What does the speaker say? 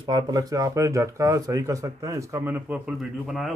Spark plug से आप झटका सही कर सकते हैं। इसका मैंने पूरा फुल वीडियो बनाया।